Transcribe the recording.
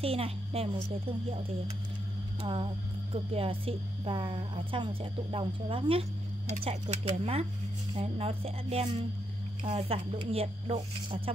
Này, đây là một cái thương hiệu thì cực kỳ xịn và ở trong sẽ tụ đồng cho bác nhé. Nó chạy cực kỳ mát. Đấy, nó sẽ đem giảm độ nhiệt độ ở trong.